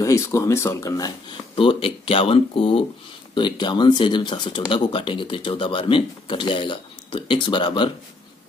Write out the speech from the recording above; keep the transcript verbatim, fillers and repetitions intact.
है इसको हमें सॉल्व करना है। तो इक्यावन को तो इक्यावन से जब सात सौ चौदह को काटेंगे तो चौदह बार में कट जाएगा। तो x बराबर।